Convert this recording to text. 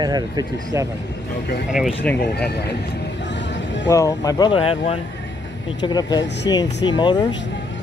Had a 57. Okay. And it was single headlights. Well, my brother had one. He took it up to CNC Motors.